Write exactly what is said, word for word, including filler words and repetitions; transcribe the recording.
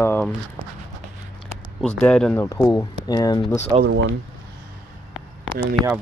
Um, was dead in the pool, and this other one, I only have.